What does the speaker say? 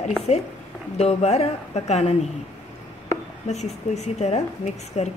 और इसे दोबारा पकाना नहीं, बस इसको इसी तरह मिक्स कर।